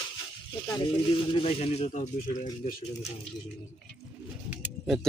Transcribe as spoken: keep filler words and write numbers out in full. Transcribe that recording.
এই যদি পয়সা নিত তাও দুশো টাকা, এক দেড়শো টাকা, দুশো টাকা। এতে।